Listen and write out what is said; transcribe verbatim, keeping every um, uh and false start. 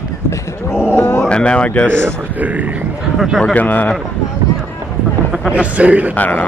And now I guess we're gonna, I don't know.